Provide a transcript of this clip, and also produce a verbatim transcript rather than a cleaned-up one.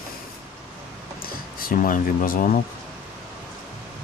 Снимаем виброзвонок.